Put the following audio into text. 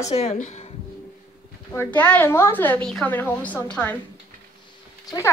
Soon. Or Dad and Mom's gonna be coming home sometime. So we got.